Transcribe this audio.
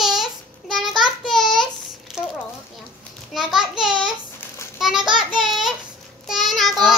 This. Then I got this. Don't roll it, yeah. And I got this. Then I got this. Then I got.